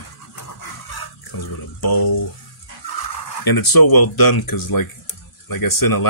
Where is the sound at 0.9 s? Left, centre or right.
Left.